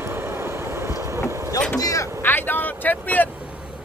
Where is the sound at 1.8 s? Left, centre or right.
Left.